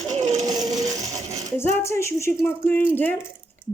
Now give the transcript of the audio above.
Zaten Şimşek McQueen de.